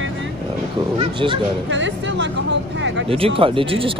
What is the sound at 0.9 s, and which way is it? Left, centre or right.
Speech, centre.